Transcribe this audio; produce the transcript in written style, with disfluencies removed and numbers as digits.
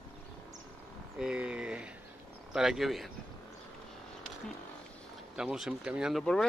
Para que vean. Estamos caminando por